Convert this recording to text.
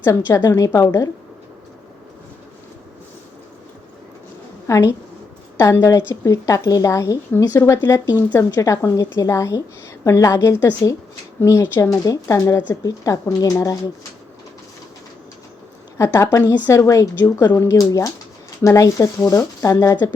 चमचा धणे पावडर आणि तांदळाचे पीठ टाकलेलं आहे. मी सुरुवातीला 3 चमचे टाकून घेतलेलं आहे, पण लागेल तसे मी ह्याच्यामध्ये तांदळाचं पीठ टाकून घेणार आहे. आता आपण हे सर्व एकजीव करून घेऊया. मला इथं थोडं तांदळाचं पीठ.